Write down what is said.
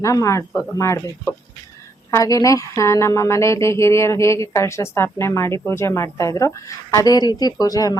ಮಾಡಬೇಕು. ಹಾಗೆಯೇ ನಮ್ಮ ಮನೆಯಲ್ಲಿ ಹಿರಿಯರು ಹೇಗೆ ಕಳಶ ಸ್ಥಾಪನೆ ಮಾಡಿ ಪೂಜೆ ಮಾಡ್ತಾಯಿದ್ರು, ಅದೇ ರೀತಿ ಪೂಜೆ.